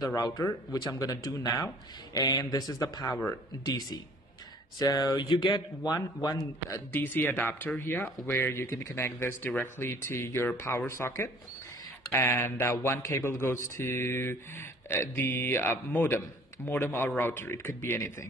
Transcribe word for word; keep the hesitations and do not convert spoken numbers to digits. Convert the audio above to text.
The router, which I'm gonna do now, and this is the power D C. So you get one, one D C adapter here where you can connect this directly to your power socket, and, uh, one cable goes to, uh, the, uh, modem, modem or router, it could be anything.